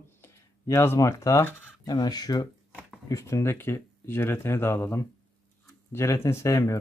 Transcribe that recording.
Yazmakta. Hemen şu üstündeki jelatini de alalım. Jelatin sevmiyorum.